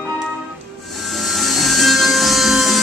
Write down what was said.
(no speech)